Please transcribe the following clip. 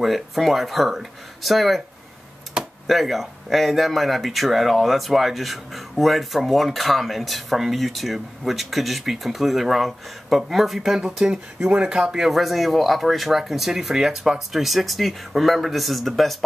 With it, from what I've heard. So anyway, there you go. And that might not be true at all. That's why I just read from one comment from YouTube, which could just be completely wrong. But Murphy Pendleton, you win a copy of Resident Evil Operation Raccoon City for the Xbox 360. Remember, this is the best.